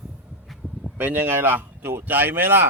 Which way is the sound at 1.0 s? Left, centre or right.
Right.